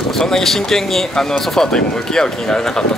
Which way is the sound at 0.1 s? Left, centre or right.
Centre.